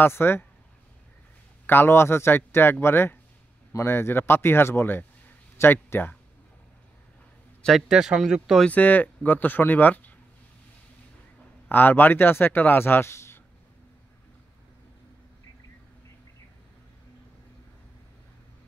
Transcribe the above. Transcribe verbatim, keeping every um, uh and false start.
আছে, কালো আছে চারটা একবারে, মানে যেটা পাতিহাঁস বলে, চারটা চারটা সংযুক্ত হয়েছে গত শনিবার। আর বাড়িতে আছে একটা রাজহাঁস।